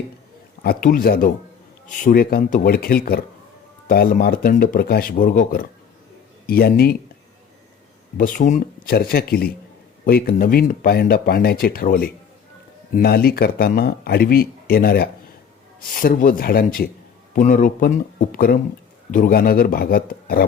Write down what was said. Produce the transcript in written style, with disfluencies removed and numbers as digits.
अतुल जाधव, सूर्यकांत वडखेलकर, ताल मार्तंड प्रकाश बोरगावकर यांनी बसून चर्चा केली व एक नवीन पायंडा पाडण्याचे ठरवले. नाली करताना आडवी येणाऱ्या सर्व झाडांचे पुनर्रोपण उपक्रम दुर्गानगर भागात.